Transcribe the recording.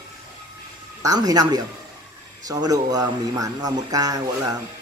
8,5 điểm so với độ mỹ mãn và một ca gọi là.